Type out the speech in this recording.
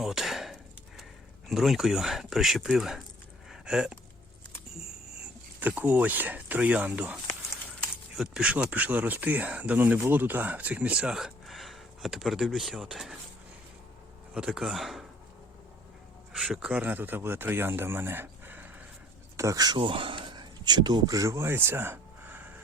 От, брунькою прищепив таку ось троянду. І от пішла, пішла рости. Давно не було тут в цих місцях. А тепер дивлюся, от отака шикарна тут буде троянда в мене. Так що чудово приживається.